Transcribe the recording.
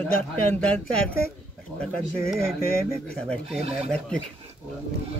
Dört yandan sardık, Başbakan Demek, Savaşçı Mehmetçik.